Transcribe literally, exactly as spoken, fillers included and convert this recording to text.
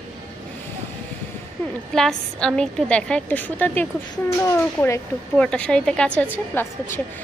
হুম, plus আমি একটু দেখাই, একটা সুতা দিয়ে খুব সুন্দর করে একটু পুরোটা শাড়িতে কাজ আছে, প্লাস হচ্ছে।